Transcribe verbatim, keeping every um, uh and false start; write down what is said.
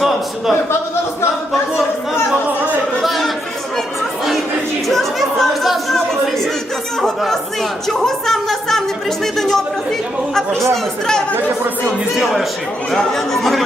Сам сюда. Нам помог, нам помогает. Чого ж ви сам на сам не прийшли до нього просить? Чого сам на сам не прийшли до нього просить, а прийшли устраювати Я тебя просил, не сделай ошибку, да? Смотри.